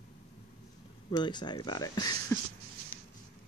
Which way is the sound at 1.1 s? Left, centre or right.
Centre.